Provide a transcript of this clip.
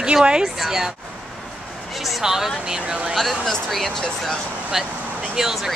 Weiss? Yeah. She's taller than me in real life. Other than those 3 inches, though. But the heels are.